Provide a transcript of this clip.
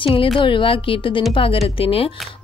ഇത് ഒഴിവാക്കിയിട്ട് ഇതിന് പകരത്തിന്